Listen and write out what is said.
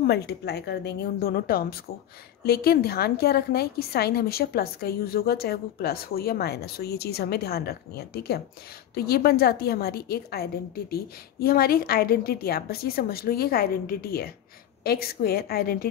Multiply कर देंगे उन दोनों टर्म्स को। लेकिन ध्यान क्या रखना है कि साइन हमेशा प्लस का यूज़ होगा, चाहे वो प्लस हो या माइनस हो, ये चीज़ हमें ध्यान रखनी है, ठीक है। तो ये बन जाती है हमारी एक आइडेंटिटी, ये हमारी एक आइडेंटिटी है, आप बस ये समझ लो ये एक आइडेंटिटी है, x square identity.